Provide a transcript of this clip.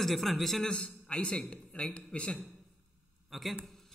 Is different. Vision is eyesight, right? Vision. Okay.